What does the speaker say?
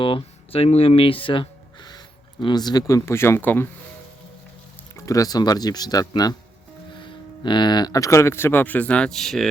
Zajmują miejsce zwykłym poziomkom, które są bardziej przydatne. Aczkolwiek trzeba przyznać,